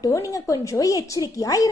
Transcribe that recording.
நீங்க கொஞ்சம் எச்சரிக்கையா.